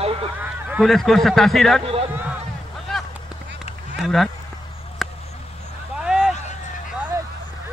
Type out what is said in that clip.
कुल score 87 run, 2 run.